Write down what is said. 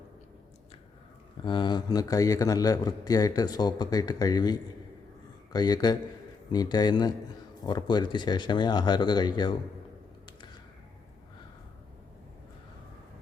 ഒന്ന് കൈയൊക്കെ നല്ല വൃത്തിയായിട്ട് സോപ്പൊക്കെ ഇട്ട് കഴുകി കൈയൊക്കെ നീറ്റായെന്ന് ഉറപ്പ് വരുത്തിയ ശേഷമേ ആഹാരമൊക്കെ കഴിക്കാവൂ.